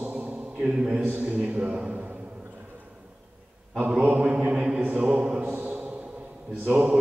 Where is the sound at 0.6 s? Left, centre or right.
Right.